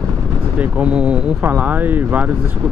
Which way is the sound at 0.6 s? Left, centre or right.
Centre.